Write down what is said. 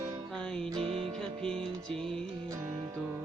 อ้ายนี้แค่เพียงเจียมตัว